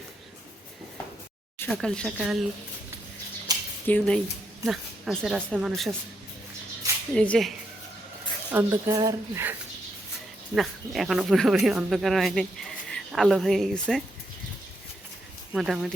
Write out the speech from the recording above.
সকাল সকাল কেউ নাই, না আছে রাস্তায় মানুষ আছে। এই যে অন্ধকার, না এখনো পুরোপুরি অন্ধকার হয়নি, আলো হয়ে গেছে মোটামুটি।